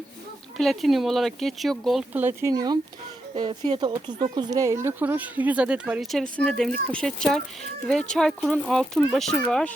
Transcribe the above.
Platinum olarak geçiyor. Gold Platinum. Fiyatı 39 lira 50 kuruş. 100 adet var içerisinde demlik poşet çay ve Çaykur'un altın başı var.